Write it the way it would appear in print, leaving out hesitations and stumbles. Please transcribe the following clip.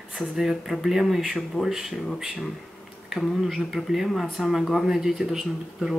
Создает проблемы еще больше. В общем, кому нужны проблемы, а самое главное, дети должны быть здоровы.